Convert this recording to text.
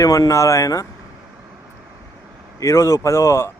శ్రీమన్నారాయణ. ఈరోజు 10వ